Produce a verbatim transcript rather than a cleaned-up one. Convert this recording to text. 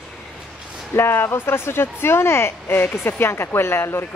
La vostra associazione, eh, che si affianca a quella, lo